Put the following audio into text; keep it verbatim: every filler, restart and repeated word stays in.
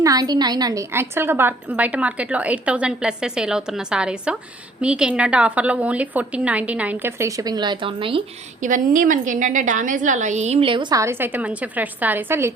Ninety nine అండి. యాక్చువల్గా bar బయట మార్కెట్లో eight thousand plus sale అవుతున్న సారీస్ మీకు ఏంటంటే ఆఫర్లో only fourteen ninety నైన్కే free షిప్పింగ్లో అయితే ఉన్నాయి. ఇవన్నీ మనకి ఏంటంటే డ్యామేజ్లు అలా ఏం లేవు. సారీస్ అయితే మంచి ఫ్రెష్ సారీస్.